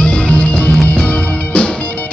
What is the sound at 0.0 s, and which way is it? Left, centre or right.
Music, left.